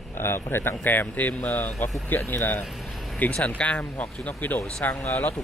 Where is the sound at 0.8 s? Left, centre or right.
Left.